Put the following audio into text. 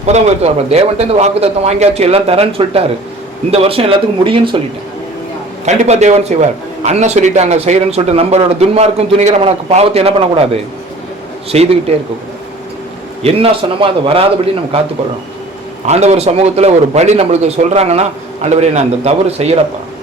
இப்போதான் உயர்த்துவார். தேவன்ட்ட இந்த வாக்குத்தத்தம் வாங்கியாச்சு, எல்லாம் தரேன்னு சொல்லிட்டாரு. இந்த வருஷம் எல்லாத்துக்கும் முடியும்னு சொல்லிட்டேன். கண்டிப்பா தேவன் செய்வார். அண்ணன் சொல்லிட்டாங்க செய்யறேன்னு சொல்லிட்டு நம்மளோட துன்மார்க்கும் துணிகரமான பாவத்தை என்ன பண்ணக்கூடாது, செய்துக்கிட்டே இருக்கக்கூடாது. என்ன சொன்னமோ அதை வராதபடி நம்ம காத்துக்கொள்ளணும். ஆண்டவர் சமூகத்தில் ஒரு பலி நம்மளுக்கு சொல்றாங்கன்னா, ஆண்டவரே நான் அந்த தவறு செய்யறப்பா.